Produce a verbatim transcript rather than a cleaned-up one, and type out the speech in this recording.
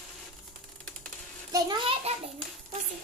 Để nó hết đó, để nó.